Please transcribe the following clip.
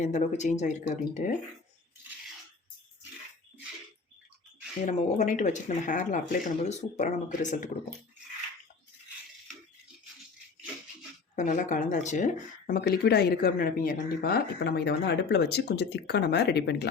எந்த அளவுக்கு சேஞ்ச் ஆகிருக்கு அப்படின்ட்டு. இதை நம்ம ஓவர் நைட் வச்சுட்டு நம்ம ஹேரில் அப்ளை பண்ணும்போது சூப்பராக நமக்கு ரிசல்ட் கொடுக்கும். இப்போ நல்லா கலந்தாச்சு. நமக்கு லிக்விடாக இருக்குது அப்படின்னு நினைப்பீங்க கண்டிப்பாக. இப்போ நம்ம இதை வந்து அடுப்பில் வச்சு கொஞ்சம் திக்காக நம்ம ரெடி பண்ணிக்கலாம்.